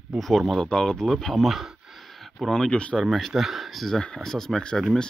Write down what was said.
Bu formada dağıdılıb, amma buranı göstərməkdə sizə əsas məqsədimiz.